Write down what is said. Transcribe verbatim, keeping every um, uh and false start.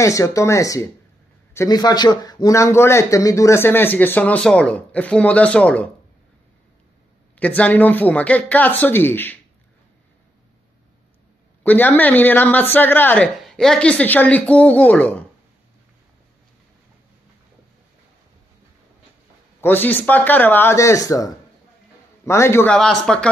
Mesi, otto mesi. Se mi faccio un angoletto e mi dura sei mesi che sono solo e fumo da solo. Che Zani non fuma, che cazzo dici? Quindi a me mi viene a massacrare e a chi se c'ha lì culo. Così spaccare va la testa. Ma meglio che va a spaccare.